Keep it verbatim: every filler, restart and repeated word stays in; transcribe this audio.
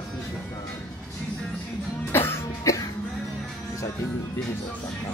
It's like this, this is Osaka.